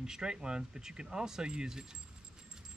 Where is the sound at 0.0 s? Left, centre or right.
Centre.